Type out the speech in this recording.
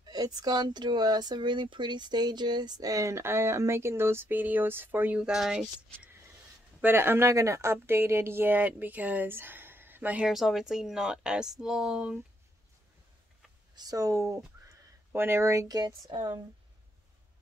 It's gone through some really pretty stages, and I am making those videos for you guys. But I'm not gonna update it yet because my hair is obviously not as long. So whenever it gets